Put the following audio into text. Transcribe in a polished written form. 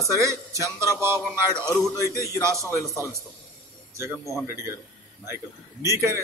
సరే చంద్రబాబు నాయుడు అర్హుడైతే ఈ రాష్ట్రంలో ఇళ్ల స్థలం ఇస్తాం. జగన్మోహన్ రెడ్డి గారు నాయకత్వం నీకైనా.